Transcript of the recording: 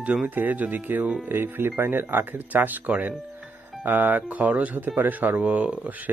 জমিতে যদি কেউ এই ফিলিপাইনের আখের চাষ করেন, খরচ হতে পারে সর্বশেষ।